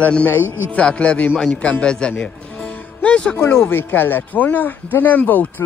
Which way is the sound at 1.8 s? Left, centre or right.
Centre.